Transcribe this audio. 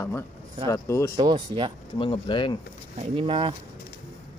Sama 100. 100 ya. Cuma ngeblank. Nah, ini mah.